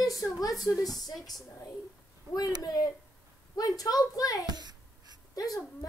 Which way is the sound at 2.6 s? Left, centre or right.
Left.